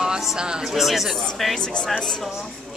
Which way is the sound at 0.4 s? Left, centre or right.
Centre.